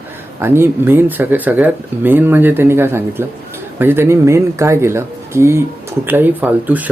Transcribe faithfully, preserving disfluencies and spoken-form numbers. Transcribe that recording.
आणि मेन सगळ् सगळ्यात मेन म्हणजे त्यांनी काय सांगितलं, म्हणजे त्यांनी मेन काय केलं की कुठलाही फालतू.